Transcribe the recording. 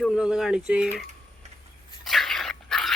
ഒന്ന് കാണിച്ചേ.